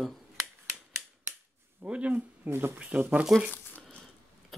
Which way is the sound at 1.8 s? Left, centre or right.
Right.